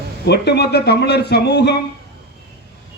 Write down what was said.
ஒட்டுமொத்த தமிழர் சமூகம்.